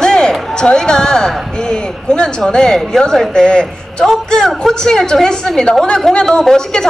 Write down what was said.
네, 저희가 이 공연 전에 리허설 때 조금 코칭을 좀 했습니다. 오늘 공연 너무 멋있게.